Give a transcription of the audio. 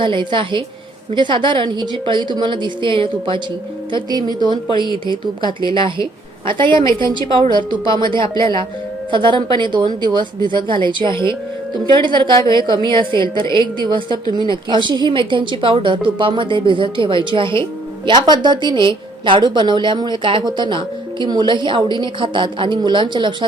घालायचं आहे. म्हणजे साधारण ही जी पळी तुम्हाला दिसते आहे ना तुपाची, तर ती मी 2 पळी इथे तूप घातलेलं आहे. आता या मेथ्यांची पावडर तुपामध्ये आपल्याला साधारणपणे 2 दिवस भिजत घालायची आहे. तुमच्याकडे जर का वेळ कमी असेल तर 1 दिवस तर तुम्ही नक्की अशी ही मेथ्यांची पावडर तुपामध्ये भिजत ठेवायची आहे. या पद्धतीने लाडू बनवल्यामुळे काय होतं ना की मुलंही आवडीने खातात आणि मुलांच्या लक्षात.